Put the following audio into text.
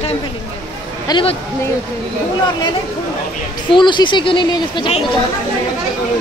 अरे वो नहीं होते फूल और ले ले, फूल उसी से क्यों नहीं लिए जिसमें चप्पल?